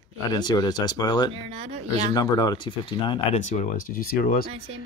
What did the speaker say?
I didn't see what it is. Did I spoil it? Arenado? Or is it numbered out at 259? I didn't see what it was. Did you see what it was?